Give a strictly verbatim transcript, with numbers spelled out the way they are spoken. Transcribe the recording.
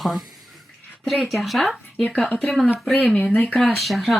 Третя гра, яка отримала премію «Найкраща гра